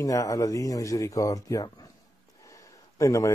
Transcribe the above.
Alla Divina Misericordia. Nel nome